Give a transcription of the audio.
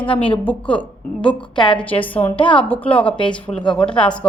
మీరు book carry చేస్తూ ఉంటే ఆ బుక్లో ఒక పేజ్ ఫుల్గా కూడా రాసుకో.